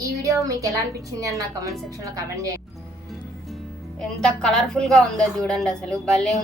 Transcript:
ఈ వీడియో మీకు ఎలా అనిపించింది అని నా కమెంట్ సెక్షన్లో కమెంట్ చేయండి. ఎంత కలర్ఫుల్గా ఉందో చూడండి, అసలు భలే.